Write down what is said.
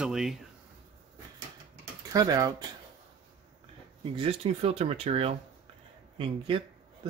Cut out existing filter material and get the